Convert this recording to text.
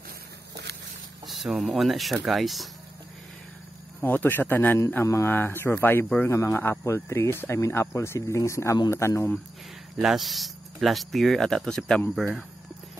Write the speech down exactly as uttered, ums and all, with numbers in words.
So mao na siya guys. Mao to siya tanan ang mga survivor nga mga apple trees, I mean apple seedlings nga among natanom last last year at ato September.